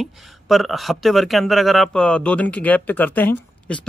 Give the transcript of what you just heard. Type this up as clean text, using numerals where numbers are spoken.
पर हफ्ते भर के अंदर अगर आप 2 दिन के गैप पे करते हैं।